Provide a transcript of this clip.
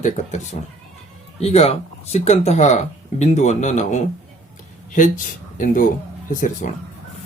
ಕತ್ತರಿಸೋಣ. ಈಗ ಸಿಕ್ಕಂತಹ ಬಿಂದುವನ್ನು ನಾವು ಹೆಚ್ ಎಂದು ಹೆಸರಿಸೋಣ.